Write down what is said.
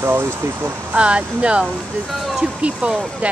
All these people? No, the two people that.